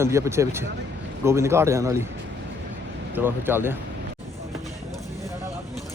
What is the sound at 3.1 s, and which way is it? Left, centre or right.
Speech, centre.